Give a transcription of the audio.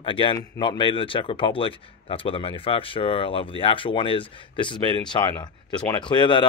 Again, not made in the Czech Republic. That's where the manufacturer of the actual one is. This is made in China. Just want to clear that up.